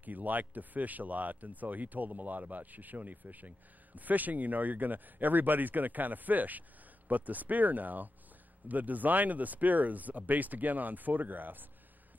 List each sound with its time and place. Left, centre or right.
0.0 s speech: right